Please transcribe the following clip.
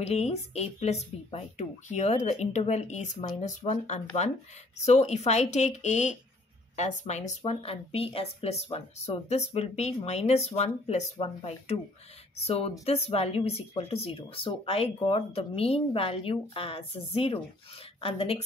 Is a plus b by 2. Here the interval is minus 1 and 1. So if I take a as minus 1 and b as plus 1, so this will be minus 1 plus 1 by 2. So this value is equal to 0. So I got the mean value as 0. And the next